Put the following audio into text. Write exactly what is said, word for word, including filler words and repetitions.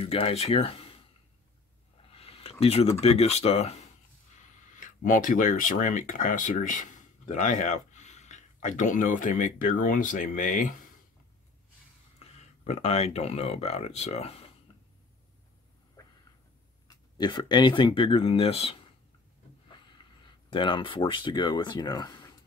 You guys here. These are the biggest uh, multi-layer ceramic capacitors that I have. I don't know if they make bigger ones. They may, but I don't know about it. So if anything bigger than this, then I'm forced to go with, you know,